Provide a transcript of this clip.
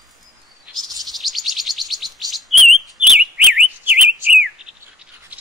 (no speech)